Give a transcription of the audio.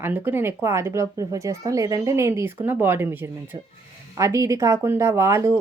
అందుకు నేను ఎక్కువ ఆది బ్లౌజ్ ప్రిఫర్ చేస్తాను. లేదంటే నేను తీసుకున్న బాడీ మెజర్మెంట్స్. అది ఇది కాకుండా వాళ్ళు.